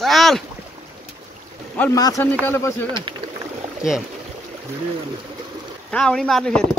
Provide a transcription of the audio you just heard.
चाल। अहिले माछा निकालेपछि हो क्या। के? कहाँ हुडी मार्ने फेरि?